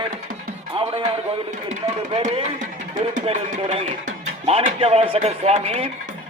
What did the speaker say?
ஆவுடையார் கோயிலுக்கு இன்னொரு பேரு திருப்பெருந்துறை. மாணிக்க வாசக சுவாமி.